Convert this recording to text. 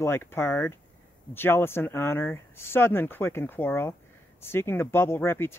Like pard, jealous in honor, sudden and quick in quarrel, seeking to bubble reputation.